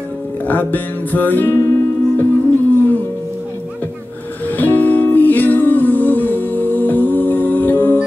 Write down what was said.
I've been for you. You.